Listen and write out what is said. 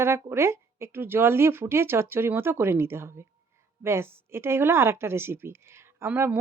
করে একটু জল দিয়ে ফুটিয়ে চচ্চড়ি মতো করে নিতে হবে। ব্যাস, এটাই হলো আর একটা রেসিপি। আমরা।